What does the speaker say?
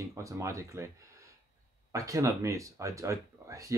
Automatically. I can admit, I